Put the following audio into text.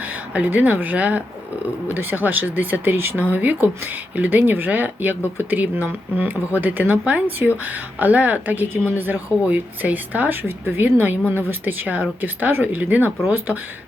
А людина вже досягла 60-річного віку, і людині вже якби потрібно виходити на пенсію, але так як йому не зараховують цей стаж, відповідно, йому не вистачає років стажу, і людина просто